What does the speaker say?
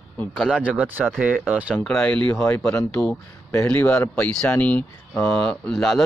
કલા જગત સાથે સંકળાયેલી હોય, પરંતુ પહેલીવાર પૈસાની લાલચ.